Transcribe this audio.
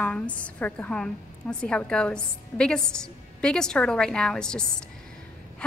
Songs for cajon. We'll see how it goes. Biggest hurdle right now is just